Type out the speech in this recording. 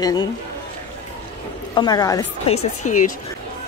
Oh my god, this place is huge.